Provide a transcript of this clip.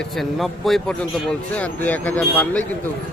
দেখছেন 90 পর্যন্ত বলছে, আর 2-1 হাজার বাড়লেই কিন্তু।